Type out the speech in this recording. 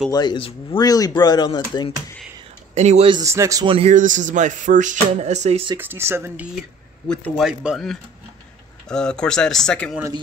The light is really bright on that thing. Anyways, this next one here, this is my first gen SA67D with the white button. Of course, I had a second one of these.